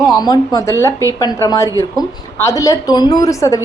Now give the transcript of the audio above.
Amount முதல்ல பே பண்ணுற மாதிரி இருக்கும். அதில் 90%